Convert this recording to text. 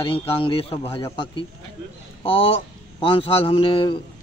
रही कांग्रेस और भाजपा की, और 5 साल हमने।